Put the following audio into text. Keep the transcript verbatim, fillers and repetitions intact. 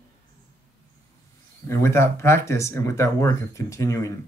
And with that practice and with that work of continuing.